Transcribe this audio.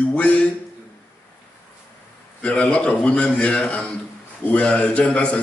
Way there are a lot of women here and we are gender.